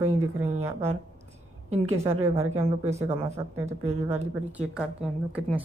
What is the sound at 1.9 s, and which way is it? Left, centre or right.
Speech, centre.